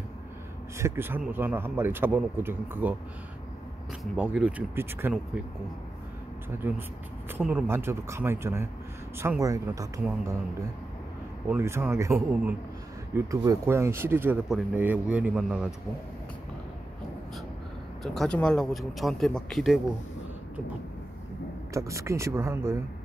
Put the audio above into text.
새끼 살모사 하나 한 마리 잡아놓고 지금 그거 먹이로 지금 비축해 놓고 있고, 자, 지금 손으로 만져도 가만히 있잖아요. 산고양이들은 다 도망가는데 오늘 이상하게 오늘 유튜브에 고양이 시리즈가 돼버렸네. 얘 우연히 만나가지고 좀 가지 말라고 지금 저한테 막 기대고 좀 자꾸 스킨십을 하는 거예요.